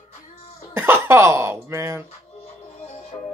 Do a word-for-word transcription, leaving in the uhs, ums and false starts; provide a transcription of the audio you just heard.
Oh, man.